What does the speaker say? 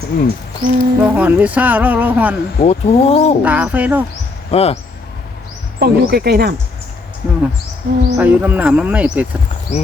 เราฮ้อนวิชาเรา เราฮ้อน โอ้โธ่ ตาไฟเรา เออ ต้องอยู่ใกล้ๆ น้ำ ไปอยู่นำน้ำนำในไปสัตว์